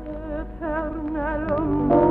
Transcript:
Éternellement.